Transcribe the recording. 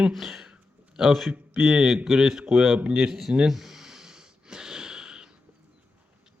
Hafif bir gres koyabilirsiniz.